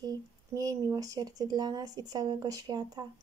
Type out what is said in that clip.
Miej miłosierdzie dla nas i całego świata.